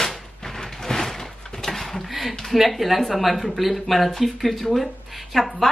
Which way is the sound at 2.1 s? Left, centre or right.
Centre.